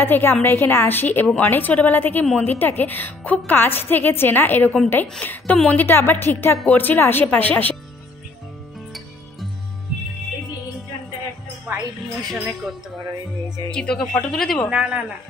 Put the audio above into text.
থেকে আমরা এখানে আসি এবং অনেক ছোটবেলা থেকে মন্দিরটাকে খুব কাছ থেকে চেনা এরকমটাই। তো মন্দিরটা আবার ঠিকঠাক করছিল আশেপাশে। এই যে এইখানটায় একটা ওয়াইড মোশনে করতে পারো, এই যে কি তোকে ফটো তুলে দিব? না না না।